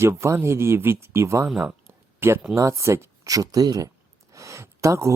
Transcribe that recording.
Євангелії від Івана 15:4 так.